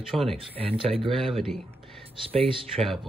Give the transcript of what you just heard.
Electronics, anti-gravity, space travel.